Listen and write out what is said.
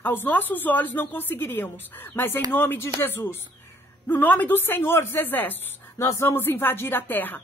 Aos nossos olhos não conseguiríamos, mas em nome de Jesus, no nome do Senhor dos Exércitos, nós vamos invadir a terra.